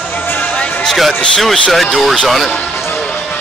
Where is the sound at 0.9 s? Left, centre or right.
Centre.